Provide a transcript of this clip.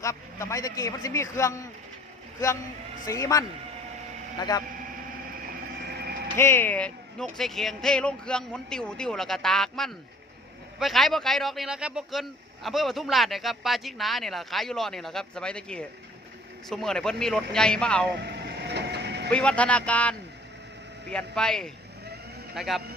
ครับสมัยตะกี้มันสิมีเครื่องสีมัน นะครับ เทยกใส่เข่งเทลงเครื่องหมุนติ้วติ้วแล้วก็ตากมัน ไปขายบ่ไกลดอกนี่แหละครับบ่เกินอำเภอปทุมราชเนี่ยครับปลาจิกหนานี่แหละขายอยู่รอนี่แหละครับสมัยตะกี้ ซุมื้อนี่เพิ่นมีรถใหญ่มาเอา วิวัฒนาการ เปลี่ยนไป นะครับ